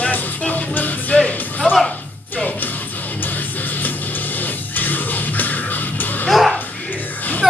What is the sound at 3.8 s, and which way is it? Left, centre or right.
Music, left.